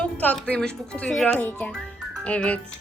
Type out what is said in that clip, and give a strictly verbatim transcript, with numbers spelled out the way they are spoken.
Çok tatlıymış bu kutuyu Kutuya biraz. koyacağım. Evet.